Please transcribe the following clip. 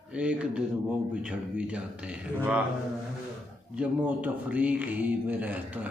एक दिन वो बिछड़ भी जाते हैं। वाह। जमो तफरीक ही में रहता।